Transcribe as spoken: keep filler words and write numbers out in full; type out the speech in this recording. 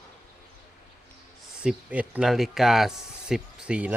สิบเอ็ดนาฬิกาสิบสี่